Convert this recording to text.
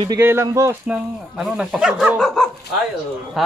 Bibigay lang, boss, ng ano, ng pasugo. Ay, oo.